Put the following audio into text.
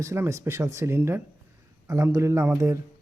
ছিলাম special cylinder. আলহামদুলিল্লাহ আমাদের।